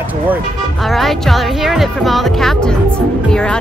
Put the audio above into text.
To work. All right, y'all are hearing it from all the captains. We are out.